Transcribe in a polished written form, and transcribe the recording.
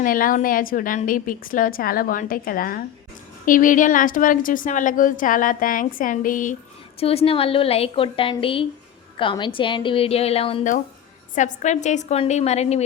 ఎలా ఉన్నాయో చూడండి పిక్స్లో, చాలా బాగుంటాయి కదా. ఈ వీడియో లాస్ట్ వరకు చూసిన వాళ్ళకు చాలా thanks అండి. చూసిన వాళ్ళు లైక్ కొట్టండి, కామెంట్ చేయండి వీడియో ఎలా ఉందో, సబ్స్క్రైబ్ చేసుకోండి మరిన్ని.